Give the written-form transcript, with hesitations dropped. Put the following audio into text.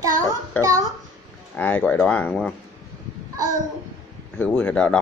Đúng. Ai gọi đó à, đúng không? Ừ. Hữu đọc.